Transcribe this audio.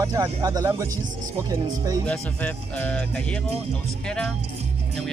What are the other languages spoken in Spain? We also have Gallego, Euskera, and then we